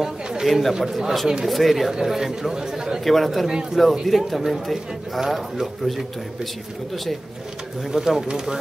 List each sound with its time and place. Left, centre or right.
0.0 s chatter: centre
0.5 s a man's voice: centre
3.0 s a man's voice: centre
7.9 s speech: centre